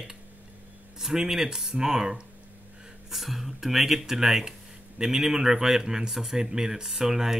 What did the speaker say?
3 minutes more, so to make it to like the minimum requirements of 8 minutes. So like.